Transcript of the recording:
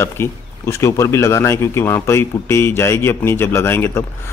आपकी, उसके ऊपर भी लगाना है, क्योंकि वहाँ पर ही पुट्टी जाएगी अपनी जब लगाएंगे तब।